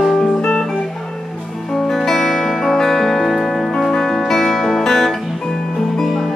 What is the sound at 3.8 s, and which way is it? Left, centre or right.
Music, centre.